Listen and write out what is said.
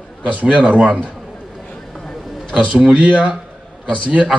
Tukasumulia na Rwanda, tukasumulia, tukasigner.